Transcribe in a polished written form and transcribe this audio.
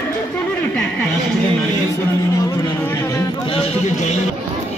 15 টাকা। প্লাস্টিকের নারকেল কোড়া নিয়ে 15 টাকা। প্লাস্টিকের জলের।